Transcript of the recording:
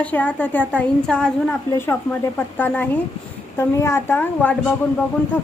अशा तर त्या ताईंचा अजून आपल्या शॉपमध्ये पत्ता नाही, तर मी आता वाट बघून बघून.